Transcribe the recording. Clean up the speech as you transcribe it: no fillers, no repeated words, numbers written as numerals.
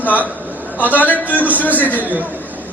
Adalet duygusunu zedeliyor.